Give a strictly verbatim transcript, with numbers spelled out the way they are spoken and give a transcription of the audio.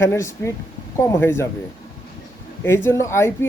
ফ্যানের স্পিড কম হয়ে যাবে। এই জন্য আইপি।